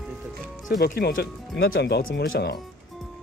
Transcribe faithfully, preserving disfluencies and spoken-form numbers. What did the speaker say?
そういえば昨日ちゃなっちゃんとあつ森したな。